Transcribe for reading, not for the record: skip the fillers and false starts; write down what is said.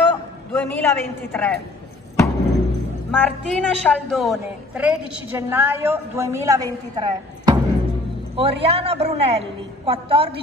2023. Martina Scialdone, 13 gennaio 2023. Oriana Brunelli, 14